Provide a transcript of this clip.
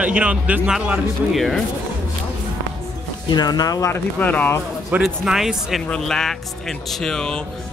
You know, there's not a lot of people here. You know, not a lot of people at all, but it's nice and relaxed and chill.